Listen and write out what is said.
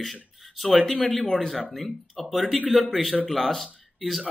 So ultimately what is happening, a particular pressure class is